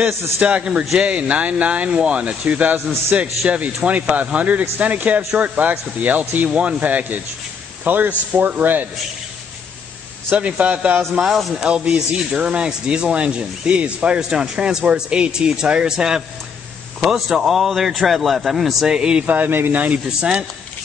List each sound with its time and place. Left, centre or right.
0.4 s a man's voice: right
10.3 s speech: right
11.2 s a man's voice: centre
11.5 s a man's voice: centre
18.9 s speech: centre
19.2 s speech: right